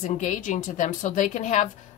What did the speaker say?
engaging to them so they can have